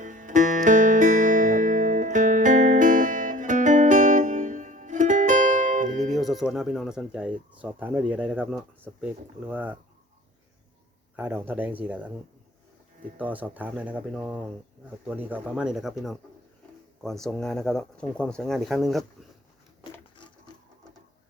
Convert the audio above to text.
ครับ อันนี้รีวิวสดๆนะพี่น้องนะสนใจสอบถามรายละเอียดได้นะครับเนาะสเปคหรือว่า ค่าดองเท่าแดงสี่ก็ต้อง ติดต่อสอบถามเลยนะครับพี่น้องตัวนี้ก็ประมาณนี้แหละครับพี่น้อง ก่อนส่งงานนะครับเนาะชมความสวยงามอีกครั้งหนึ่งครับ